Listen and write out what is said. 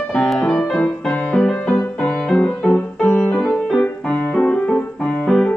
(no speech)